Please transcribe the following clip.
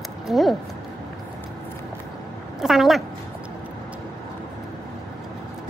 Nasanay na.